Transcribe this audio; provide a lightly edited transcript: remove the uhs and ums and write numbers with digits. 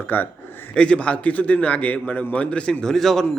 দরকার। এই যে কিছুদিন আগে মানে মহেন্দ্র সিং ধোনি যখন